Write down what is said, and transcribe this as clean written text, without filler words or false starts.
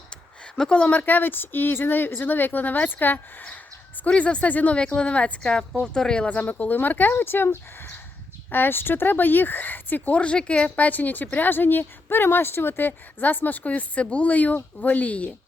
Микола Маркевич і Зіновія Клиневецька, скоріше за все, Зіновія Клиневецька повторила за Миколою Маркевичем, що треба їх, ці коржики, печені чи пряжені, перемащувати засмажкою з цибулею в олії.